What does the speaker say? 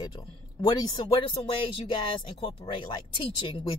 What are some ways you guys incorporate like teaching with